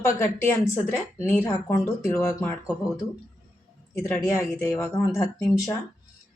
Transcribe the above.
ಸ್ವಲ್ಪ ಗಟ್ಟಿ ಅನಿಸಿದ್ರೆ ನೀರು ಹಾಕ್ಕೊಂಡು ತಿಳುವಾಗಿ ಮಾಡ್ಕೋಬಹುದು. ಇದು ರೆಡಿ ಆಗಿದೆ. ಇವಾಗ ಒಂದು 10 ನಿಮಿಷ.